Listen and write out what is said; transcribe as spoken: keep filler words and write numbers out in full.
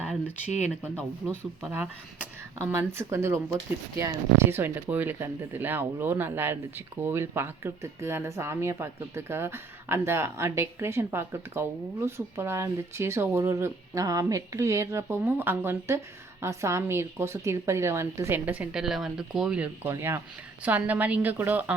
இருந்துச்சு. எனக்கு வந்து அவ்வளோ சூப்பராக மனசுக்கு வந்து ரொம்ப திருப்தியாக இருந்துச்சு. ஸோ இந்த கோவிலுக்கு வந்ததில் அவ்வளோ நல்லா இருந்துச்சு. கோவில் பார்க்குறதுக்கு, அந்த சாமியை பார்க்குறதுக்கு, அந்த டெக்கரேஷன் பார்க்குறதுக்கு அவ்வளோ சூப்பராக இருந்துச்சு. ஸோ ஒரு ஒரு மெட்லு ஏறுறப்பவும் அங்கே வந்துட்டு சாமி இருக்கும். ஸோ திருப்பதியில் வந்துட்டு சென்டர் சென்டரில் வந்து கோவில் இருக்கும் இல்லையா? ஸோ அந்த மாதிரி இங்கே கூட.